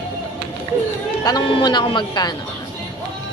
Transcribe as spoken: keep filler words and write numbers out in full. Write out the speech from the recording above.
Tanong mo muna kung magkano.